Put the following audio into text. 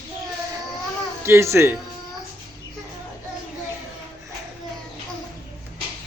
কি হয়েছে?